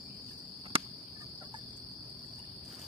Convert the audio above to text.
(no speech)